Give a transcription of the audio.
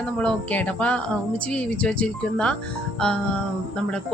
നമ്മൾ ഓക്കെ ആയിട്ട്. അപ്പോൾ ഉമ്മിച്ച് വേവിച്ച് വെച്ചിരിക്കുന്ന നമ്മുടെ.